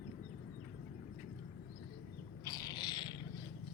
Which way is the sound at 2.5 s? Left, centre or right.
Centre.